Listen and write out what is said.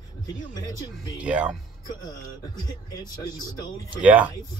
Can you imagine being etched in stone for life?